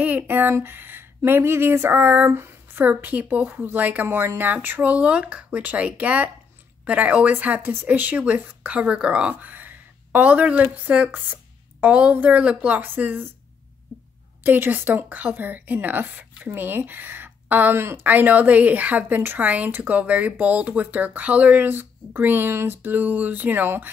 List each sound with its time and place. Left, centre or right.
0.0 s a woman's voice: right
14.4 s a woman's voice: right
17.7 s speech: right
18.0 s a woman's voice: right